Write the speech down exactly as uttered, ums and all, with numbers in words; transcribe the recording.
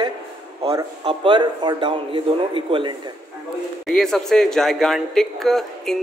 और अपर और डाउन ये दोनों इक्वलेंट है। ये सबसे जाइगांटिक।